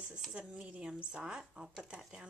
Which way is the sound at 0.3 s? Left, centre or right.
Right.